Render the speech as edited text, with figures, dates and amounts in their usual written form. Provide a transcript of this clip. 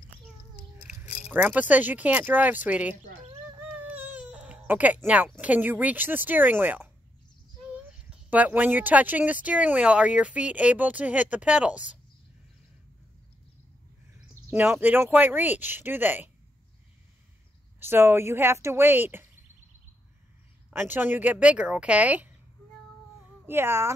Grandpa says you can't drive, sweetie. Okay, now, can you reach the steering wheel? But when you're touching the steering wheel, are your feet able to hit the pedals? No, they don't quite reach, do they? So you have to wait until you get bigger, okay? No. Yeah.